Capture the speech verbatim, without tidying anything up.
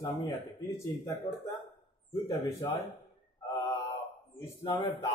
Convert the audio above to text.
ইসলামিয়াতে তিনি চিন্তা করতেন দুইটা বিষয়, ইসলামের।